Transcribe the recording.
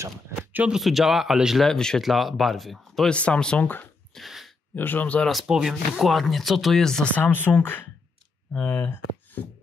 Czyli on po prostu działa, ale źle wyświetla barwy. To jest Samsung. Już wam zaraz powiem dokładnie, co to jest za Samsung.